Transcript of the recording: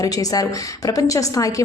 చేశారు. ప్రపంచ స్థాయికి.